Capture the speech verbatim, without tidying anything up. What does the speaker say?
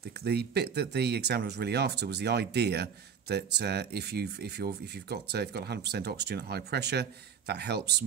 The, the bit that the examiner was really after was the idea that uh, if you've if you're if you've got uh, if you've got a hundred percent oxygen at high pressure, that helps.